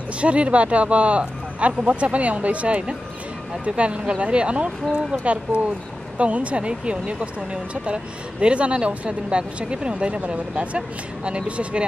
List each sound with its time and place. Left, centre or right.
0.2 s speech: right